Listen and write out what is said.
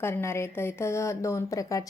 करणार आहे. तर इथं दोन प्रकारचे.